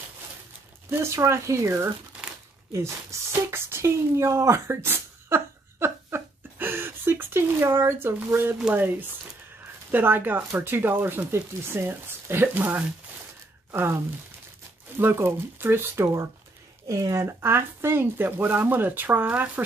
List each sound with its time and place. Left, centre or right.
0.8 s a woman's voice: right
9.8 s speech: right
15.0 s speech: right
16.8 s speech: right